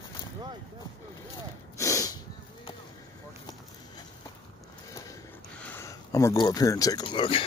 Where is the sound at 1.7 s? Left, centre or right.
Centre.